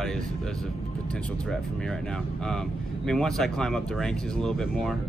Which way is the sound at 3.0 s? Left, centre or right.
Centre.